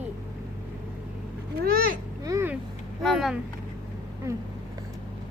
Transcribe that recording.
Mamam.